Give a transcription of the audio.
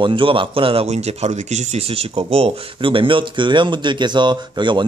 원조가 맞구나라고 이제 바로 느끼실 수 있으실 거고, 그리고 몇몇 그 회원분들께서 여기가